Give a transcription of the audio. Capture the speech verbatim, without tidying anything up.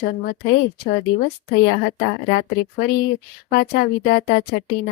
જન્મ થયે છ દિવસ થયા હતા. રાત્રે ફરી પાછા વિધાતા છઠ્ઠીના.